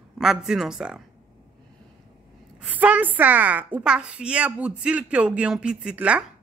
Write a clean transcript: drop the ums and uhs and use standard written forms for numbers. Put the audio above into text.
M ap di nou sa. Fanm sa, ou pa fyè pou di l ke ou gen yon pitit la.